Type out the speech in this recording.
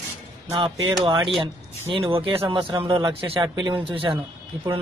నా పేరు ఆడియన్. నేను ఒకే సంవత్సరంలో 1,00,000 షార్ట్ ఫిలింలు చూశాను. ఇప్పుడు.